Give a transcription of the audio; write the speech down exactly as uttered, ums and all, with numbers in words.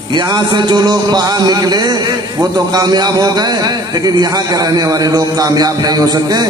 यहाँ से जो लोग बाहर निकले वो तो कामयाब हो गए, लेकिन यहाँ के रहने वाले लोग कामयाब नहीं हो सके।